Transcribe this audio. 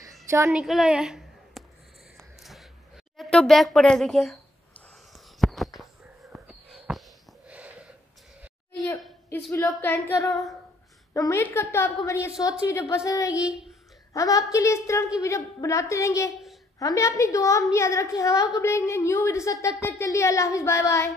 चांद निकल आया है। लैपटॉप बैग पड़ा है, देखिए। ये इस व्लॉग का एंड कर रहा हूँ। उम्मीद करता हूँ आपको मेरी ये सोच वीडियो पसंद आएगी। हम आपके लिए इस तरह की वीडियो बनाते रहेंगे। हमें अपनी दुआ में याद रखें। हम आपको मिलेंगे न्यू वीडियो से, तब तक के लिए अल्लाह हाफिज़, बाय बाय।